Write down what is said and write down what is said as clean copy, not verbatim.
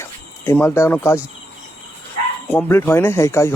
এই মালটা এখনও কাজ কমপ্লিট হয়নি, এই কাজ।